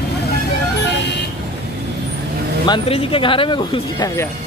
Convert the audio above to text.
मंत्री जी के घर में घुस गया यार।